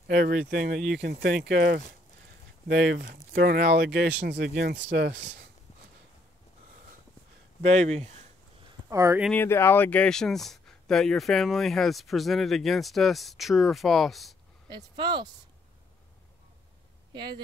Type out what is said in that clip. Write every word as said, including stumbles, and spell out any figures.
Everything that you can think of. They've thrown allegations against us. Baby, are any of the allegations that your family has presented against us true or false? It's false. He has.